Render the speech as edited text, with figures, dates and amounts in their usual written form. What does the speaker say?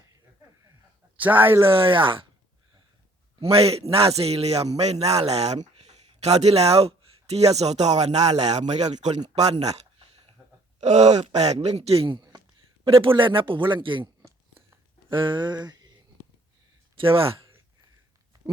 ใช่เลยอ่ะ ไม่หน้าสี่เหลี่ยม ไม่หน้าแหลม คราวที่แล้วที่ยโสธรอะหน้าแหลมเหมือนกับคนปั้นน่ะ เออ แปลกเรื่องจริง ไม่ได้พูดเล่นนะปู่พูดเรื่องจริง เออ ใช่ป่ะ?